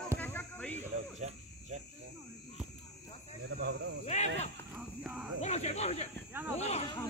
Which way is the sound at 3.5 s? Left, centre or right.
Right.